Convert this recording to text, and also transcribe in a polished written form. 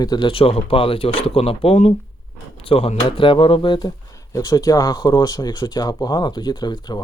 Для чого палить ось тако на повну, цього не треба робити. Якщо тяга хороша, якщо тяга погана, тоді треба відкривати.